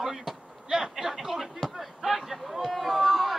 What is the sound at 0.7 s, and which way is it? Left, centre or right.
Speech, centre.